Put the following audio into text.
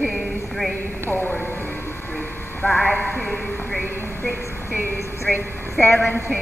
2, 3, 4, 2, 3, 5, 2, 3, 6, 2, 3, 7, 2.